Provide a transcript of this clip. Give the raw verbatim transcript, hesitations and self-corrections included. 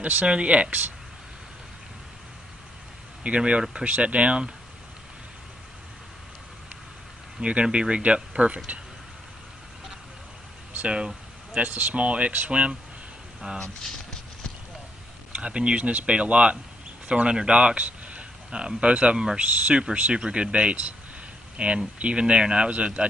In the center of the X, you're gonna be able to push that down, and you're gonna be rigged up perfect. So that's the small X swim. Um, I've been using this bait a lot, throwing under docks. Um, both of them are super, super good baits. And even there, now that was a, I